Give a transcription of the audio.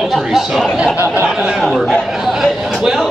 Song. How did that work out? Well,